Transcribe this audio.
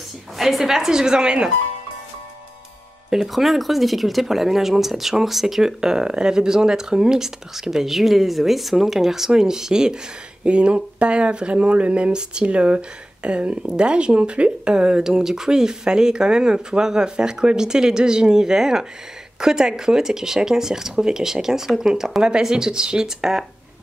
Allez, c'est parti, je vous emmène. La première grosse difficulté pour l'aménagement de cette chambre, c'est que elle avait besoin d'être mixte parce que Jules et Zoé sont donc un garçon et une fille. Ils n'ont pas vraiment le même style d'âge non plus, donc du coup il fallait quand même pouvoir faire cohabiter les deux univers côte à côte et que chacun s'y retrouve et que chacun soit content. On va passer tout de suite à